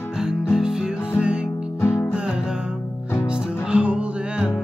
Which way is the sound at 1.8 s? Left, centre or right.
Left.